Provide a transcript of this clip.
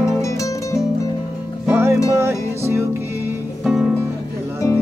Mai mai ziu ki.